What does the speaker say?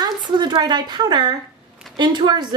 Add some of the dry dye powder into our